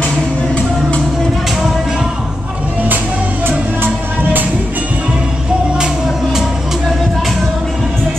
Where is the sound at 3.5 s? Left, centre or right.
Right.